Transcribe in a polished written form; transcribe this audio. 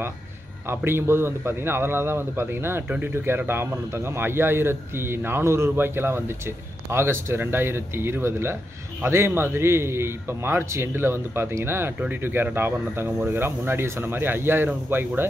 அப்படிங்கும்போது வந்து பார்த்திங்கன்னா அதனால தான் வந்து பார்த்திங்கன்னா 22 கேரட் ஆபரண தங்கம் 5400 ரூபாய்க்கெல்லாம் வந்துச்சு ஆகஸ்ட் 2020. அதே மாதிரி இப்போ மார்ச் எண்டில் வந்து பார்த்திங்கன்னா 22 கேரட் ஆபரண தங்கம் ஒரு கிராம் முன்னாடியே சொன்ன மாதிரி 5000 ரூபாய் கூட.